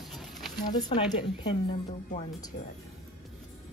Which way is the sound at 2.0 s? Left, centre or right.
Centre.